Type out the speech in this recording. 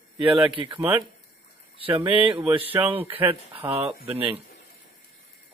ïa la ki khmat sha me uba shong khet ha bneng.